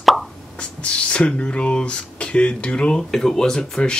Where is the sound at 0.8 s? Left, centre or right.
Centre.